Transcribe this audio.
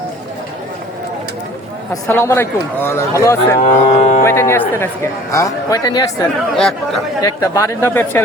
আসসালামু আলাইকুম, ভালো আছেন? কয়টা নিয়ে আসছেন আজকে? হ্যাঁ? কয়টা নিয়ে আসছেন? একটা। একটা। বাড়ির না ব্যবসা?